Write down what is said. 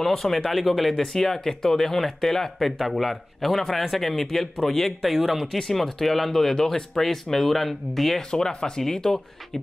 Metálico que les decía, que esto deja una estela espectacular. Es una fragancia que en mi piel proyecta y dura muchísimo. Te estoy hablando de dos sprays, me duran 10 horas facilito. Y